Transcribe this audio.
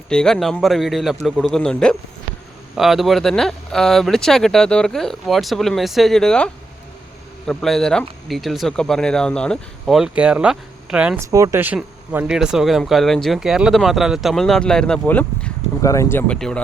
ചെയ്യുക. നമ്പർ വീഡിയോയിൽ അപ്ലോഡ് കൊടുക്കുന്നുണ്ട്. അതുപോലെ തന്നെ വിളിച്ചാൽ കിട്ടാത്തവർക്ക് വാട്സപ്പിൽ മെസ്സേജ് ഇടുക, റിപ്ലൈ തരാം, ഡീറ്റെയിൽസൊക്കെ പറഞ്ഞു തരാവുന്നതാണ്. ഓൾ കേരള ട്രാൻസ്പോർട്ടേഷൻ വണ്ടിയുടെ സൗകര്യം നമുക്ക് അറേഞ്ച് ചെയ്യാം. കേരളത്തിൽ മാത്രമല്ല, തമിഴ്നാട്ടിലായിരുന്നാൽ പോലും നമുക്ക് അറേഞ്ച് ചെയ്യാൻ പറ്റും ഇവിടെ.